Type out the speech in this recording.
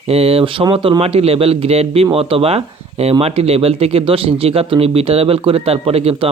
সমতল মাটি level grade beam অথবা মাটি লেভেল থেকে 10 ইঞ্চি গাঁথুনি বিটা লেভেল করে তারপরে কিন্তু।